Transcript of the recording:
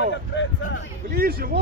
Ближе.